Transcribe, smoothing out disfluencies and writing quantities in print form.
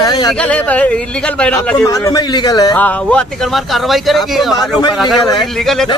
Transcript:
Illegal है, illegal banner लगे हुए। आपको मालूम है इलीगल है? हाँ, वो अतिक्रमण कार्रवाई करेगी। आपको मालूम है इलीगल है? इलीगल है तो।